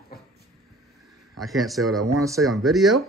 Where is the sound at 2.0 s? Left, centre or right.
Centre.